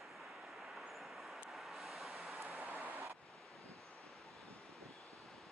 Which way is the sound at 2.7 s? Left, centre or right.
Right.